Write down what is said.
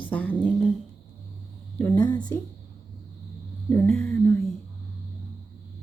สารยังเลย ดูหน้าสิ ดูหน้าหน่อย